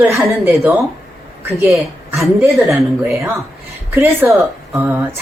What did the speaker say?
하는데도 그게 안 되더라는 거예요. 그래서.